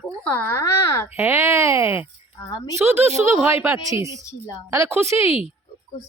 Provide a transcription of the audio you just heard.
ও আঁখ। হ্যাঁ। আমি তো শুধু শুধু ভয় পেয়ে পাচ্ছিস। গেছিলাম। তাহলে খুশি? খুব খুশি।